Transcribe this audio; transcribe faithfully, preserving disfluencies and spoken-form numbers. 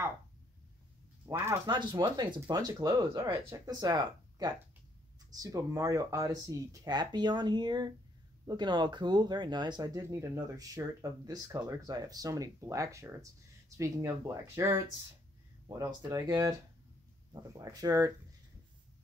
Wow, it's not just one thing, it's a bunch of clothes. All right, check this out. Got Super Mario Odyssey Cappy on here. Looking all cool, very nice. I did need another shirt of this color because I have so many black shirts. Speaking of black shirts, what else did I get? Another black shirt.